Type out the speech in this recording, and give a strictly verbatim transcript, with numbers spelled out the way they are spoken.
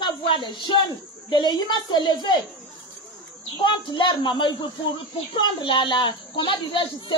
Voir les jeunes de l'Eïma se lever contre leur maman pour, pour prendre la, la comment dirais-je,